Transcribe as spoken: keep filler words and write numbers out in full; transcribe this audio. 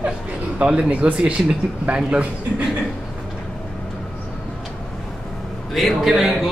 All the negotiation in Bangalore. Where can I go?